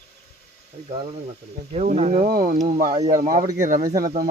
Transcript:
అది గాలం నచ్చలేదు. నువ్వు ఇవాళ మాపటికి రమేష్ అన్నతో.